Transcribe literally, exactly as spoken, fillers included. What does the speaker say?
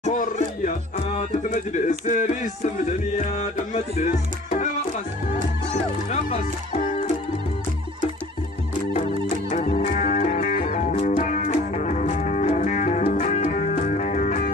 حرية تتنجل سيري سمدنيا دمتلس. وقص وقص.